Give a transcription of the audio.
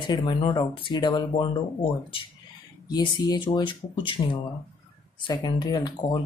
Acid में no doubt C double bond OH, ये CHOH को कुछ नहीं होगा, सेकेंडरी अल्कोहल।